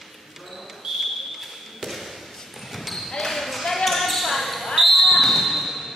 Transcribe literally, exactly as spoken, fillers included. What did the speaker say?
Allez, allez, on lâche pas. Voilà.